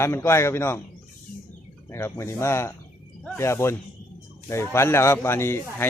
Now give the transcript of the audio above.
านมันก้อยครับพี่น้อง นะครับมื้อนี้มา แก้บน ได้ฝันแล้วครับวันนี้ให้